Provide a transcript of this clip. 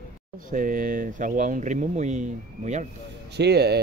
Se ha jugado a un ritmo muy, muy alto. Sí.